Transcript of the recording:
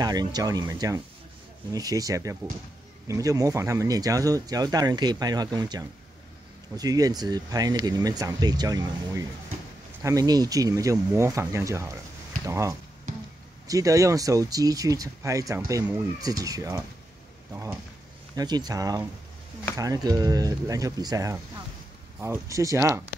大人教你们，这样你们学起来比较不，你们就模仿他们念。假如大人可以拍的话，跟我讲，我去院子拍那个你们长辈教你们母语，他们念一句，你们就模仿，这样就好了，懂哈？记得用手机去拍长辈母语，自己学啊，懂哈？要去查哦，查那个篮球比赛哈。好，谢谢啊。